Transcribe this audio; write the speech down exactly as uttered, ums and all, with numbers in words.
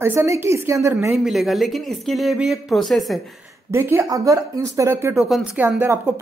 ऐसा नहीं कि इसके अंदर नहीं मिलेगा, लेकिन इसके लिए भी एक प्रोसेस है। देखिए, अगर इस तरह के टोकन्स के अंदर आपको